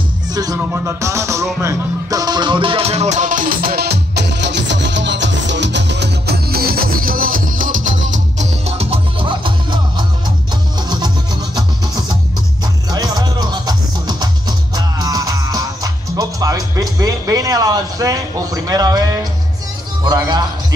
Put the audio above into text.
Si se no manda nada, no lo me. Después no diga que no la pise. Ahí, Pedro. Compa, vine a la Merced por primera vez por acá.